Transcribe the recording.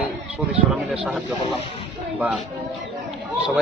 সদস্যরা মিলে সাহায্য করলাম বা সবাই।